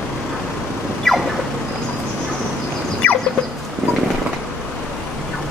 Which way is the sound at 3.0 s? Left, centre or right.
Left.